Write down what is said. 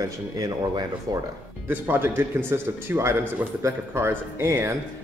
In Orlando, Florida. This project did consist of two items. It was the deck of cards and